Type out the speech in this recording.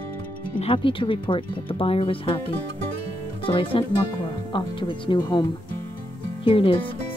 I'm happy to report that the buyer was happy, so I sent Makwa off to its new home. Here it is,